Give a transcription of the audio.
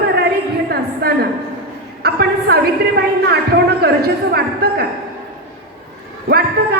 भरारी घेत असताना आपण सावित्रीबाईंना आठवणं गरजेचं वाटतं का? वाटतं का?